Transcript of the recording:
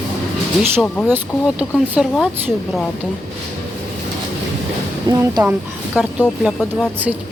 І що, обов'язково ту консервацію брати? Ну, там картопля по 25.